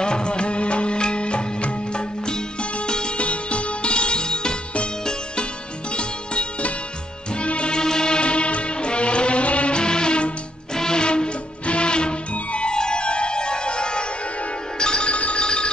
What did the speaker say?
है।